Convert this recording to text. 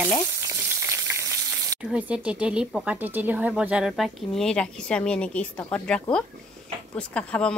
এইটো হৈছে তেতেলী, পকা তেতেলী হয়, বজাৰৰ পৰা কিনিয়েই ৰাখিছোঁ আমি, এনেকৈ ষ্টকত ৰাখোঁ। ফুচকা খাব।